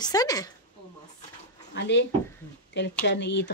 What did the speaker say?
Sene. Olmaz. Ali deliklerini iyi.